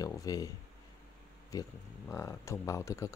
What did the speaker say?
Về việc mà thông báo tới các.